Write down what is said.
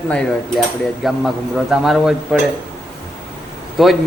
માર્યો એટલે આપણે ગામમાં ઘુમરો તો મારવો જ પડે તો જ.